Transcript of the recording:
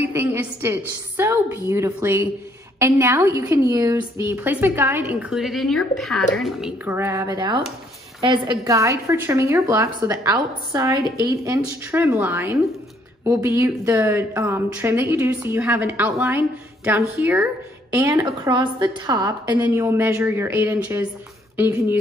Everything is stitched so beautifully. And now you can use the placement guide included in your pattern. Let me grab it out as a guide for trimming your block. So the outside 8-inch trim line will be the trim that you do. So you have an outline down here and across the top, and then you'll measure your 8 inches and you can use